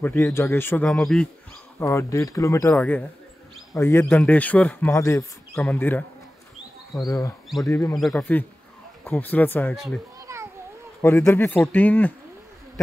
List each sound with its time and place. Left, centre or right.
0.0 s speech: centre
10.1 s a sound: centre
11.0 s speech: centre